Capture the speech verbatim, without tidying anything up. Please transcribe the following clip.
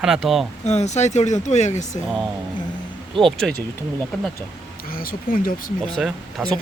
하나 더. 어, 사이트에 올리던 또 예약했어요. 어. 예. 또 없죠, 이제 유통 물량 끝났죠. 아, 소풍은 이제 없습니다. 없어요? 다 예. 소품.